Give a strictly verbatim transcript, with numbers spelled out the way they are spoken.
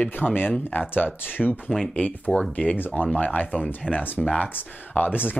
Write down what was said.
Did come in at uh, two point eight four gigs on my iPhone ten S Max. Uh, this is